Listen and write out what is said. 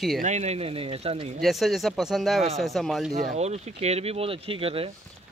नहीं नहीं नहीं नहीं, ऐसा नहीं है। जैसा जैसा पसंद आया वैसा वैसा माल लिया है। और उसकी केयर भी बहुत अच्छी कर रहे हैं।